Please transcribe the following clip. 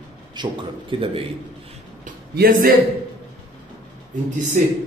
شكرا كده بعيد. يا Z انت ست.